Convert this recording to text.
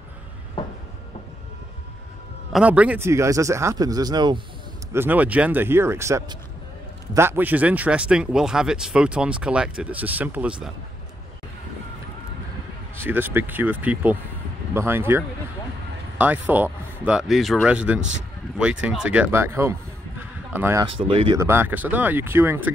And I'll bring it to you guys as it happens. There's no agenda here except that which is interesting will have its photons collected. It's as simple as that. See this big queue of people behind here? I thought that these were residents waiting to get back home. And I asked the lady at the back, I said, oh, are you queuing to